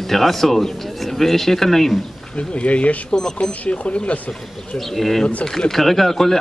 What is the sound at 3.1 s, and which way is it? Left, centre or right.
Speech, left.